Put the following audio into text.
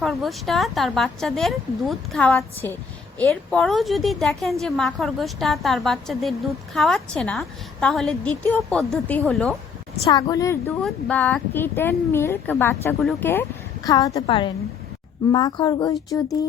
খরগোশটা তার বাচ্চাদের দুধ খাওয়াচ্ছে। এরপরও যদি দেখেন যে মা খরগোশটা তার বাচ্চাদের দুধ খাওয়াচ্ছে না, তাহলে দ্বিতীয় পদ্ধতি হলো ছাগলের দুধ বা কিটেন মিল্ক বাচ্চাগুলোকে খাওয়াতে পারেন। মা খরগোশ যদি